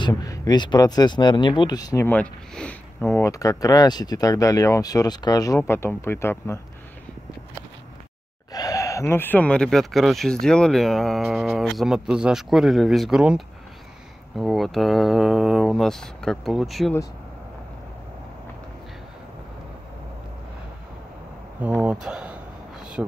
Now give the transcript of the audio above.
Весь процесс, наверное, не буду снимать. Вот, как красить и так далее. Я вам все расскажу потом поэтапно. Ну все, мы, ребят, короче, сделали, зашкурили весь грунт. Вот, у нас как получилось. Вот, все.